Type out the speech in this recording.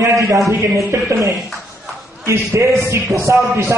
जी गांधी के नेतृत्व में इस देश की दशा और दिशा।